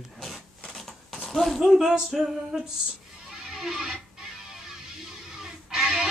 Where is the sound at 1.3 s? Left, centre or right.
Centre.